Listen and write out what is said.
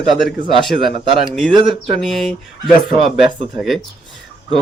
তাদের কিছু আসে যায় না, তারা নিজেদেরটা নিয়েই সবসময় ব্যস্ত থাকে। তো।